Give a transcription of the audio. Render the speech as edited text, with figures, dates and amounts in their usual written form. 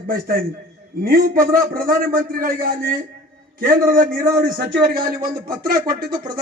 ಬಯಸ್ತಾ ಇದ್ದೀನಿ. ನೀವು ಪ್ರಧಾನ ಮಂತ್ರಿಗಳಿಗಾಗಲಿ, ಕೇಂದ್ರದ ನೀರಾವರಿ ಸಚಿವರಿಗಾಗಲಿ ಒಂದು ಪತ್ರ ಕೊಟ್ಟಿದ್ದು.